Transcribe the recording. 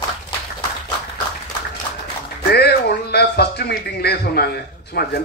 டே ஒன்ல ஃபர்ஸ்ட் மீட்டிங்லேயே சொன்னாங்க, சும்மா.